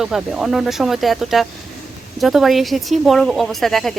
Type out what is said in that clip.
ভাবে অন্য অন্য সময় তো এতটা, যতবারই এসেছি বড় অবস্থায় দেখাতে।